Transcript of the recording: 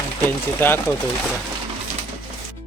त्यांची दाखवतो इकडं.